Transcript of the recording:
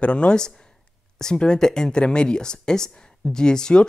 Pero no es simplemente entre medias, es 18.